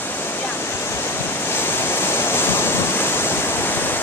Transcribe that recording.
Yeah.